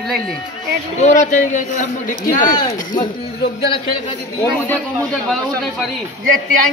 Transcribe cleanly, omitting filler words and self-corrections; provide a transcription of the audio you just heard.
ले ले। तोरा चाहिए तो हम डिक्की नहीं रोक देना खेल कर दी। ओमु देख भला उठ नहीं पारी। जे।